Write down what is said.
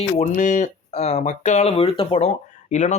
ஒன்று மக்களால் வீழ்த்தப்படும், இல்லைன்னா.